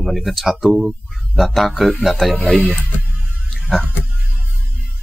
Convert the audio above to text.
Membandingkan satu data ke data yang lainnya. Nah,